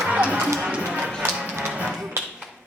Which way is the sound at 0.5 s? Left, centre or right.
Centre.